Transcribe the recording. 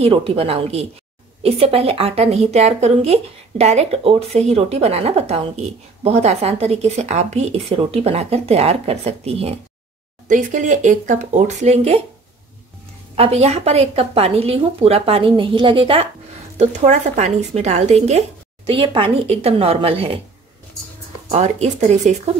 ही रोटी बनाऊंगी। इससे पहले आटा नहीं तैयार करूंगी, डायरेक्ट ओट्स से ही रोटी बनाना बताऊंगी। बहुत आसान तरीके से आप भी इससे रोटी बनाकर तैयार कर सकती हैं। तो इसके लिए 1 कप ओट्स लेंगे। अब यहाँ पर 1 कप पानी ली हूँ, पूरा पानी नहीं लगेगा तो थोड़ा सा पानी इसमें डाल देंगे। तो ये पानी एकदम नॉर्मल है और इस तरह से इसको